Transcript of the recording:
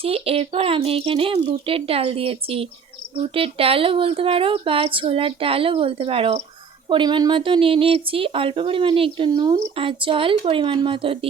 এরপর আমি এখানে বুটের ডাল দিয়েছি। বুটের ডালও বলতে পারো বা ছোলার ডালও বলতে পারো। পরিমাণ মতো নিয়ে নিয়েছি। অল্প পরিমাণে একটু নুন আর জল পরিমাণ মতো।